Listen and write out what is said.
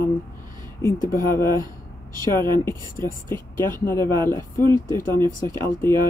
Man inte behöver köra en extra sträcka när det väl är fullt, utan jag försöker alltid göra.